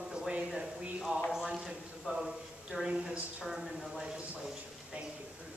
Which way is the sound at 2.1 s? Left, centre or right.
Right.